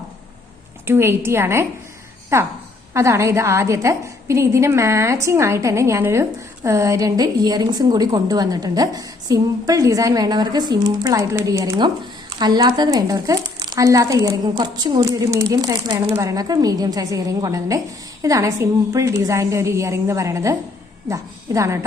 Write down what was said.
280 ആണ് കേട്ടോ. അതാണ് ഇത് ആദ്യത്തെ. പിന്നെ ഇതിന് മാച്ചിങ് ആയിട്ട് തന്നെ ഞാനൊരു രണ്ട് ഇയറിങ്സും കൂടി കൊണ്ടുവന്നിട്ടുണ്ട്. സിമ്പിൾ ഡിസൈൻ വേണ്ടവർക്ക് സിമ്പിൾ ആയിട്ടുള്ളൊരു ഇയറിങ്ങും അല്ലാത്തത് വേണ്ടവർക്ക് അല്ലാത്ത ഇയറിങ്ങും, കുറച്ചും കൂടി ഒരു മീഡിയം സൈസ് വേണമെന്ന് പറയുന്നവർക്ക് medium size earring കൊണ്ടുവന്നിട്ടുണ്ട്. ഇതാണ് സിമ്പിൾ ഡിസൈന്റെ ഒരു ഇയറിംഗ് എന്ന് പറയണത്. ഇതാണ് കേട്ടോ.